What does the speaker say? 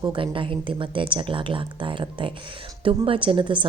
ಗಂಡ ಹೆಂಡತಿ ಮಧ್ಯೆ ಜಗಳಗಳಾಗ್ತಾ ಇರುತ್ತೆ. ತುಂಬ ಜನದ.